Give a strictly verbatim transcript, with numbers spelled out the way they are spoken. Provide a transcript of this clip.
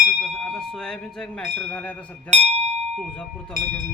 तसं आता सोयाबीनचा एक मॅटर झाला आहे आता सध्या तुळजापूर तालुक्यात.